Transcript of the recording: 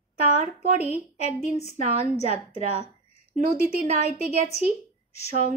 তারপরে একদিন স্নান যাত্রা, নদীতে নাইতে গেছি, সঙ্গে।